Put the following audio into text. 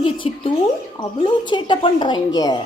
சித்து அவ்வளோ சேட்டை பண்ணுறாங்க.